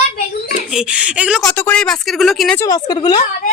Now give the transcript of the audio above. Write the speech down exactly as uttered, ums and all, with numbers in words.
এই এগুলো কত করে এই বাস্কেটগুলো কিনেছো? বাস্কেটগুলো?